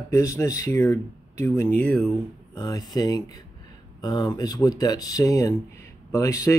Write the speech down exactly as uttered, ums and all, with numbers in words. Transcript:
Business here doing you, I think, um, is what that's saying. But I say